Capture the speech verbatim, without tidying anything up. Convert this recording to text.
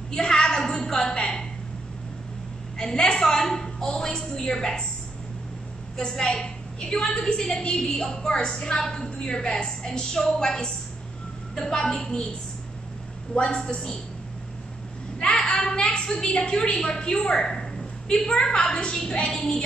You have a good content. And lesson, always do your best. Because like, if you want to be seen on T V, of course, you have to do your best and show what is the public needs, wants to see. La- um, next would be the curing or cure. Before publishing to any media